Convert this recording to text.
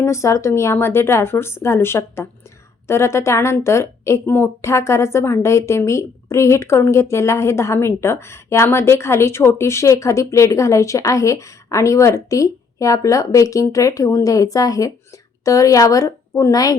नुसार तुम्ही यामध्ये ड्रायफ्रूट्स घालू शकता. तर आता त्यानंतर एक मोठ्या आकाराचं भांडं इथे मी प्रीहीट करून घेतलेलं आहे 10 मिनटं. यामध्ये खाली छोटीशी एखादी प्लेट घालायची आहे आणि वरती हे आपलं बेकिंग ट्रे ठेवून द्यायचं आहे. तर यावर पुन्हा एक.